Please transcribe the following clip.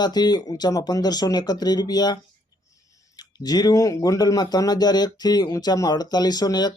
થી ઊંચામાં 1531 રૂપિયા. જીરું ગોંડલમાં 3001થી ઊંચામાં 4801.